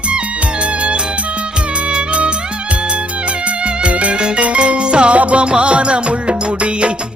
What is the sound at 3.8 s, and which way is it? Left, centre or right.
Music, right.